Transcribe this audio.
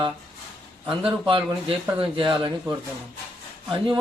అందరూ పాల్గొని జయప్రదం చేయాలని కోరుతున్నాం.